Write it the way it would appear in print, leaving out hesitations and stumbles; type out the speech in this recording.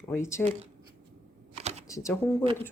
이 책 진짜 홍보해도.